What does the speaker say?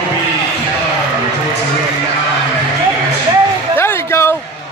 There you go.